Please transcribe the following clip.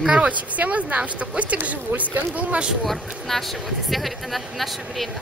Короче, все мы знаем, что Костик Жевульский, он был мажор наш, вот если говорить в наше время.